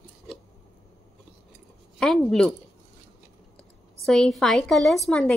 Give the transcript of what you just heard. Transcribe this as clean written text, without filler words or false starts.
And blue. So ఈ 5 colours మన